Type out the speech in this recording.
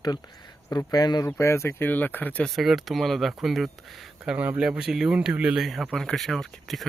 रुपयानं रुपयाचा केलेला खर्च सगळं तुम्हाला दाखवून देऊ, कारण आपल्यापाशी लिहून ठेवलेलं आहे आपण कशावर किती खर्च.